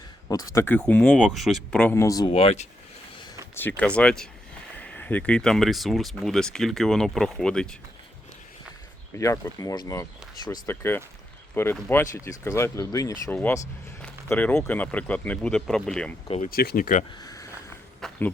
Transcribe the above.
От в таких умовах щось прогнозувати чи казати, який там ресурс буде, скільки воно проходить. Як от можна щось таке передбачити і сказати людині, що у вас 3 роки, наприклад, не буде проблем, коли техніка, ну,